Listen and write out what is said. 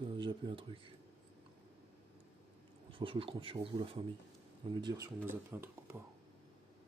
On a zappé un truc. De toute façon, je compte sur vous, la famille. On va nous dire si on a zappé un truc ou pas.